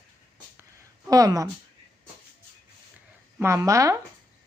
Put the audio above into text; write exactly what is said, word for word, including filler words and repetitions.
ও মাম্মাম, মাম্মা।